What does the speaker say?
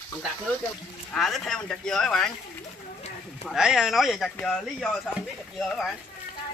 Mình tạt nước. À, tiếp theo mình chặt dừa các bạn. Để nói về chặt dừa, lý do sao mình biết chặt dừa các bạn.